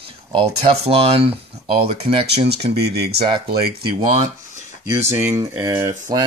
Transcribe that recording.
All Teflon, all the connections can be the exact length you want using a flange.